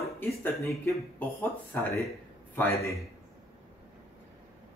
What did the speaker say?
इस तकनीक के बहुत सारे फायदे हैं।